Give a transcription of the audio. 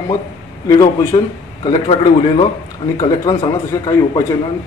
Leader opposition कलेक्टरा कडेन उलयलो आनी कलेक्टरान सांगलां तशें कांय येवपाचें ना.